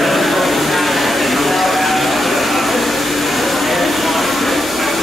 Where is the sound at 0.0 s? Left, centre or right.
Centre.